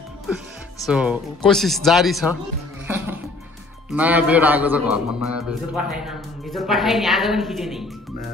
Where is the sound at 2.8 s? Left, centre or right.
Centre.